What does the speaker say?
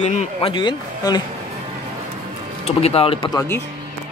Majuin, nah nih. Coba kita lipat lagi.